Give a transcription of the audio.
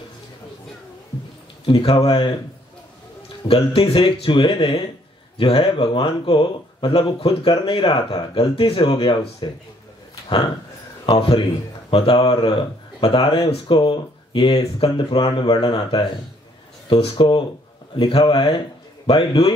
लिखा हुआ है, गलती से एक चूहे ने जो है भगवान को, मतलब वो खुद कर नहीं रहा था, गलती से हो गया उससे, हाँ, ऑफरिंग होता। और बता रहे हैं उसको, ये स्कंद पुराण में वर्णन आता है, तो उसको लिखा हुआ है, बाय डूइंग।